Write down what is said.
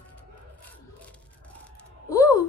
Ooh.